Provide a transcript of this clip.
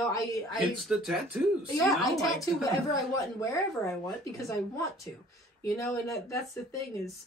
It's the tattoos. Yeah, I tattoo whatever I want and wherever I want because I want to, you know, and that's the thing is.